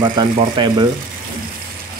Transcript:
Jembatan portable.